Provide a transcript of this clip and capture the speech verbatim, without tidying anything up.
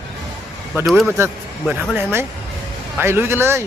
มาดูว่ามันจะเหมือนฮาร์เบอร์แลนด์ไหม ไปลุยกันเลย